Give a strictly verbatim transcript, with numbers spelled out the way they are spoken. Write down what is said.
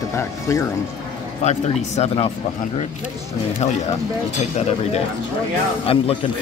To back clear them. five thirty-seven off of a hundred. I mean, hell yeah. You take that every day. I'm looking.